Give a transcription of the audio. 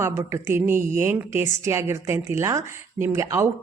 ಮಾಡಿಬಿಟ್ಟು ತಿನ್ನಿ, ಏನು ಟೇಸ್ಟಿಯಾಗಿರುತ್ತೆ ಅಂತಿಲ್ಲ ನಿಮಗೆ. ಔಟ್.